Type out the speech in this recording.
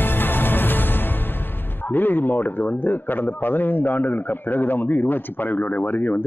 நீலகிரி மாவட்டத்தில் வந்து கடந்த 15 ஆண்டுகளுக்கு பிறகுதான் வந்து இருவாச்சி பறவைகளுடைய வருகை வந்து.